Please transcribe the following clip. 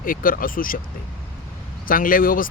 Acre असू शकते. चांगल्या.